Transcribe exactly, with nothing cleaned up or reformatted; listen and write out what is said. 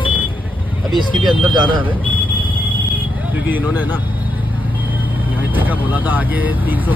अभी इसके भी अंदर जाना है हमें, क्योंकि इन्होंने ना यहाँ तक का बोला था आगे तीन सौ।